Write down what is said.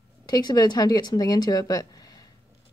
It takes a bit of time to get something into it, but.